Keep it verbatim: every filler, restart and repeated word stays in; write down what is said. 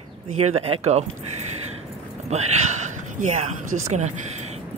You hear the echo. But uh, yeah, I'm just gonna